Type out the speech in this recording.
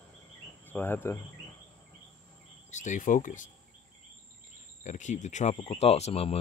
So I have to stay focused. Got to keep the tropical thoughts in my mind.